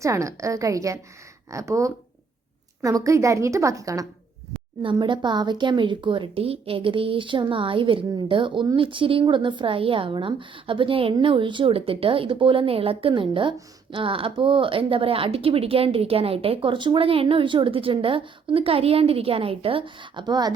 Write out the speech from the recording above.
ആണ് കഴിക്കാൻ. അപ്പോൾ നമുക്ക് ഇതരിഞ്ഞിട്ട് ബാക്കി കാണാം. നമ്മുടെ പാവയ്ക്ക മെഴുക്കുപുരട്ടി ഏകദേശം ഒന്ന് ആയി വരുന്നുണ്ട്. ഒന്ന് ഇച്ചിരിയും കൂടെ ഒന്ന് ഫ്രൈ ആവണം. അപ്പോൾ ഞാൻ എണ്ണ ഒഴിച്ചു കൊടുത്തിട്ട് ഇതുപോലെ ഒന്ന് ഇളക്കുന്നുണ്ട്. അപ്പോൾ എന്താ പറയുക, അടുക്കി പിടിക്കാണ്ടിരിക്കാനായിട്ട് കുറച്ചും കൂടെ ഞാൻ എണ്ണ ഒഴിച്ചു കൊടുത്തിട്ടുണ്ട്, ഒന്ന് കരിയാണ്ടിരിക്കാനായിട്ട്. അപ്പോൾ അത്.